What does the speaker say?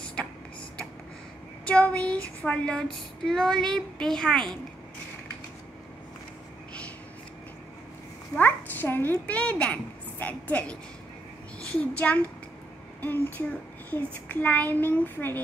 Stop, stop. Joey followed slowly behind. "What shall we play then?" said Tilly. He jumped into his climbing frame.